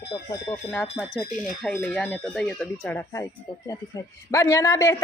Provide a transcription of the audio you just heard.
ફટોફટ કોકના હાથમાં ચટીને ખાઈ લઈએ. આને તો દઈએ તો બિચારા ખાય, તો ક્યાંથી ખાય? બા, ન્યા ના બે.